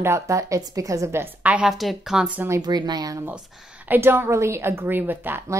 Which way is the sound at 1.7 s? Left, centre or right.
Centre.